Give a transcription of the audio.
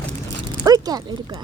อุ้ยแกะเลยดีกว่า